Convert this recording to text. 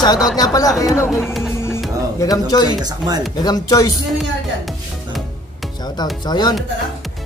Shoutout nga pala kay ano, kay Gagam Choy. Kasakmal. Gagam Choice. Ano nangyari dyan? Shoutout. So yun.